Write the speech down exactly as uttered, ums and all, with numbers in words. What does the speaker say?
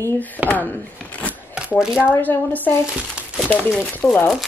Um, forty dollars, I wanna say, but they'll be linked below.